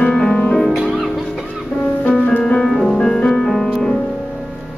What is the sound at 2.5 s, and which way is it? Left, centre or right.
Music, centre.